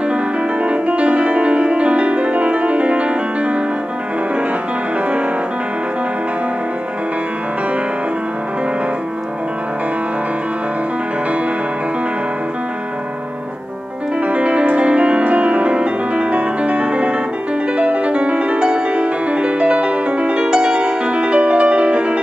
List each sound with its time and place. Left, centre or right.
0.7 s music: right
14.2 s music: right